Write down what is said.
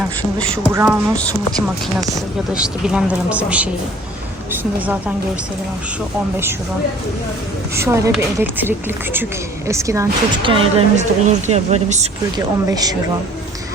Şimdi şu Braun'un smoothie makinesi ya da işte blenderımsı bir şeyi. Üstünde zaten görseli var. Şu 15 euro. Şöyle bir elektrikli küçük, eskiden çocukken ellerimizde olurdu ya, böyle bir süpürge 15 euro.